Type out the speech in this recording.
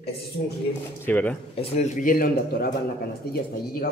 Ese es un riel. Sí, ¿verdad? Es el riel donde atoraban la canastilla, hasta allí llegaba.